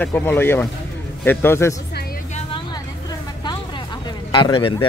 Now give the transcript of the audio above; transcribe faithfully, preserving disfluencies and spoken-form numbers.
Cómo lo llevan. Entonces, O sea, ellos ya van adentro del mercado a revender. A revender.